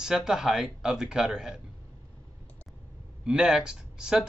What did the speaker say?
Set the height of the cutterhead. Next, set